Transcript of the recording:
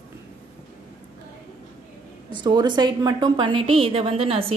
just ஒரு side மட்டும் பண்ணிவிட்டு இதை வந்து நான்